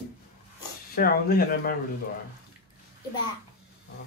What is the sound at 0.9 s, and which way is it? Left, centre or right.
Speech, left.